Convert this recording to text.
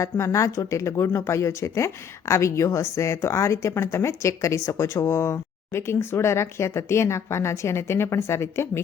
હાથમાં ના ચોટે એટલે ગોળનો પાયો છે તે આવી ગયો હશે. તો આ રીતે પણ તમે ચેક કરી શકો છો. બેકિંગ સોડા રાખ્યા હતા તે નાખવાના છે અને તેને પણ સારી રીતે મિક્સ.